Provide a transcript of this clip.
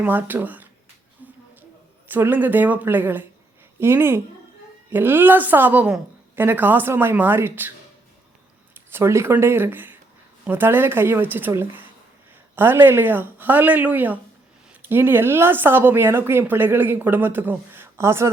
மாற்றுவார். சொல்லுங்க தேவ பிள்ளைகளை, இனி எல்லா சாபமும் எனக்கு ஆசிரமாய் மாறிற்று. சொல்லிக்கொண்டே இருங்க. உங்கள் தலையில் கையை வச்சு சொல்லுங்கள். ஹல்லேலூயா, ஹல்லேலூயா. இனி எல்லா சாபமும் எனக்கும் என் பிள்ளைகளுக்கும் என் குடும்பத்துக்கும் ஆசீர்வாதம்.